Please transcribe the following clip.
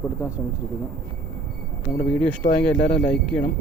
ഉൾപ്പെടുത്താൻ ശ്രമിച്ചിരിക്കുന്നത്. നമ്മുടെ വീഡിയോ ഇഷ്ടമായെങ്കിൽ എല്ലാവരും ലൈക്ക് ചെയ്യണം.